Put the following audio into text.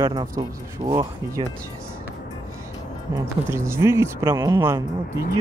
Автобус. О, идет сейчас. Вот, смотри, здесь двигается прям онлайн. Вот идет.